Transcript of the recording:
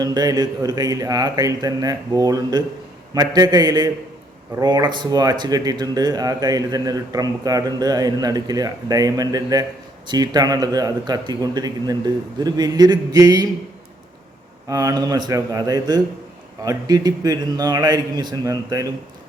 അതിൽ ഒരു കയ്യിൽ, ആ കയ്യിൽ തന്നെ ബോളുണ്ട്, മറ്റേ കയ്യിൽ റോളക്സ് വാച്ച് കെട്ടിയിട്ടുണ്ട്. ആ കയ്യിൽ തന്നെ ഒരു ട്രംപ് കാർഡുണ്ട്. അതിന് നടുക്കിൽ ഡയമണ്ടിന്റെ ചീട്ടാണുള്ളത്, അത് കത്തിക്കൊണ്ടിരിക്കുന്നുണ്ട്. ഇതൊരു വലിയൊരു ഗെയിം ആണെന്ന് മനസ്സിലാക്കുക. അതായത് അടിയടി പെരുന്നാളായിരിക്കും ഈ സിനിമ. എന്തായാലും.